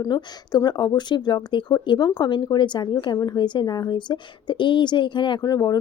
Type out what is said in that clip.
তোমরা অবশ্যই ব্লগ দেখো এবং কমেন্ট করে জানিও কেমন হয়েছে না হয়েছে। তো এই যে এখানে এখনও বরণ।